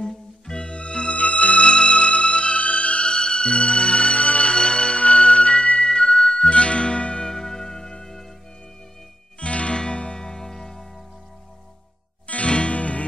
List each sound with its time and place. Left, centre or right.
0.6 s music: left
1.2 s music: left
3.1 s music: left
4.6 s music: left
5.9 s music: left
6.5 s music: left
7.2 s music: centre
9.4 s music: left; by 10.9 s centre
12.3 s music: left